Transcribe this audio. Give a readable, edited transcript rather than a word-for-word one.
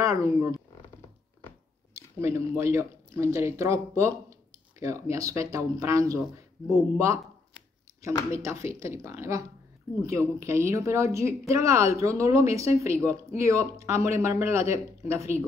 Lungo. Come non voglio mangiare troppo, che mi aspetta un pranzo bomba, diciamo metà fetta di pane, va. Ultimo cucchiaino per oggi. Tra l'altro non l'ho messa in frigo. Io amo le marmellate da frigo.